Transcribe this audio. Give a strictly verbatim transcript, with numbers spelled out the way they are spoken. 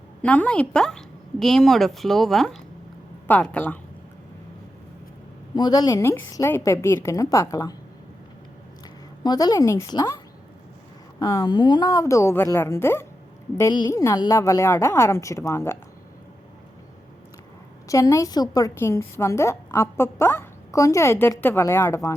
நம்ம இப்போ கேமோட ஃப்ளோவை பார்க்கலாம். முதல் இன்னிங்ஸில் இப்போ எப்படி இருக்குன்னு பார்க்கலாம். முதல் இன்னிங்ஸில் மூணாவது ஓவர்லேருந்து டெல்லி நல்லா விளையாட ஆரம்பிச்சிடுவாங்க. சென்னை சூப்பர் கிங்ஸ் வந்து அப்பப்போ கொஞ்சம் எதிர்த்து விளையாடுவாங்க.